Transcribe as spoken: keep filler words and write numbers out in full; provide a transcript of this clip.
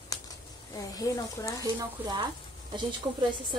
É, reinaugurar. Reinaugurar. A gente comprou esse